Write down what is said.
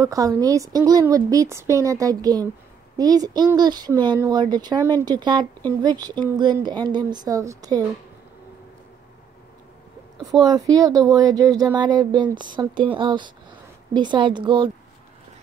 Colonies, England would beat Spain at that game. These Englishmen were determined to enrich England and themselves too. For a few of the voyagers, there might have been something else besides gold.